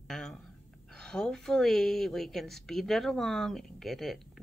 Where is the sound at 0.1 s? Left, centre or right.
Centre.